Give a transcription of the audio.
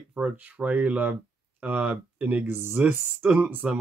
For a trailer in existence, am